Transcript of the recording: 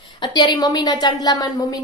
અત્યારે મમ્મીના ચાંદલામાં મમ્મી.